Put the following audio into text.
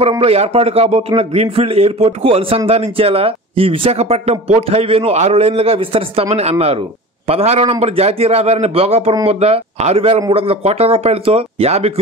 ఏర్పాటు కాబోతున్న గ్రీన్ఫీల్డ్ ఎయిర్పోర్టుకు అనుసంధానించేలా ఈ విశాఖపట్నం పోర్ట్ హైవేను 6 లైన్లుగా విస్తరిస్తామని అన్నారు. 16వ నంబర్ జాతీయ రహదారిని భోగాపురం వద్ద 6,300 కోట్ల రూపాయలతో 50